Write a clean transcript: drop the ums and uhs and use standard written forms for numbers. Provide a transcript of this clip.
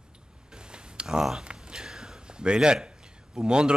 Ha. Beyler, bu Mondros.